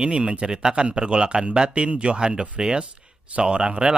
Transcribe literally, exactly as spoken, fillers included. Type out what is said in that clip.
Ini menceritakan pergolakan batin Johan de Vries, seorang relawan.